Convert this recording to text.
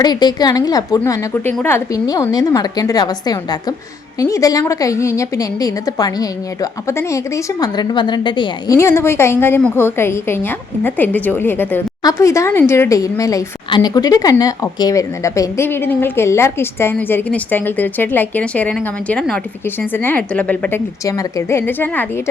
അവിടെ ഇട്ടേക്കുകയാണെങ്കിൽ അപ്പൂട്ടിനും അന്നക്കുട്ടിയും കൂടെ അത് പിന്നെ ഒന്നേന്ന് മടക്കേണ്ട ഒരു അവസ്ഥയുണ്ടാക്കും. ഇനി ഇതെല്ലാം കൂടെ കഴിഞ്ഞ് കഴിഞ്ഞാൽ പിന്നെ എന്റെ ഇന്നത്തെ പണി കഴിഞ്ഞു കേട്ടോ. അപ്പോൾ തന്നെ ഏകദേശം 12, 12:30 ഇനി ഒന്ന് പോയി കൈയും കാലും മുഖമൊക്കെ കഴുകി കഴിഞ്ഞാൽ ഇന്നത്തെ എന്റെ ജോലിയൊക്കെ തീർന്നു. അപ്പോൾ ഇതാണ് എന്റെ ഒരു day in my life. അന്നക്കുട്ടിയുടെ കണ്ണ് ഓക്കെ വരുന്നുണ്ട്. അപ്പോൾ എന്റെ വീഡിയോ നിങ്ങൾക്ക് എല്ലാവർക്കും ഇഷ്ടമായെന്ന് വിചാരിക്കുന്നു. ഇഷ്ടമെങ്കിൽ തീർച്ചയായിട്ടും ലൈക്ക് ചെയ്യണം, ഷെയർ ചെയ്യണം, കമൻറ്റ് ചെയ്യണം. നോട്ടിഫിക്കേഷൻസിന് അടുത്തുള്ള bell button click ചെയ്യാൻ മറക്കരുത്. എന്റെ ചാനൽ ആദ്യമായിട്ട്